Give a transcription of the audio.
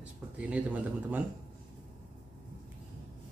Seperti ini teman-teman.